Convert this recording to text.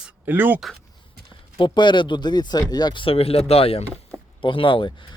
Люк. Попереду, дивіться, як все виглядає. Погнали.